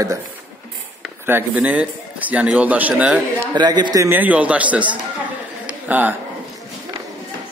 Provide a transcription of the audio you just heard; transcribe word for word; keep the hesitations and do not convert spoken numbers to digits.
Rəqibini, yəni yoldaşını, rəqib deməyək, yoldaşsız. Hə.